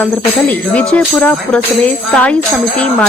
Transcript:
ಸಂದರ್ಭದಲ್ಲಿ ವಿಜಯಪುರ ಪುರಸಭೆ ಸ್ಥಾಯಿ ಸಮಿತಿ.